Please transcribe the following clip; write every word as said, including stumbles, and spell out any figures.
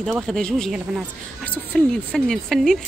واخده جوج يا البنات، عرفتوا فنين فنين فنين.